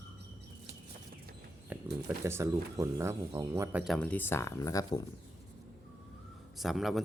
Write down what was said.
แอดมินก็จะสรุปผลนะครับผมของงวดประจำวันที่ 3 นะครับผม สำหรับวัน